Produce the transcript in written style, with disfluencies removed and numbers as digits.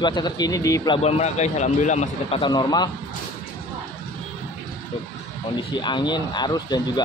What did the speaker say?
Cuaca terkini di Pelabuhan Merak guys, alhamdulillah masih terpantau normal. Untuk kondisi angin, arus dan juga